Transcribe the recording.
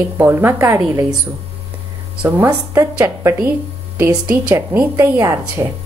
એક બાઉલમાં કાઢી લઈશું. સો મસ્ત ચટપટી ટેસ્ટી ચટણી તૈયાર છે.